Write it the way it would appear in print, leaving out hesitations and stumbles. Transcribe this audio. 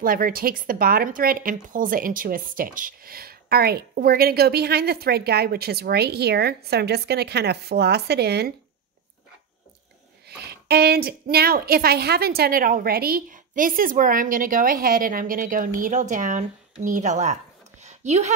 lever takes the bottom thread and pulls it into a stitch. All right, we're gonna go behind the thread guide, which is right here. So I'm just gonna kind of floss it in. And now if I haven't done it already, this is where I'm gonna go ahead and I'm gonna go needle down, needle up. You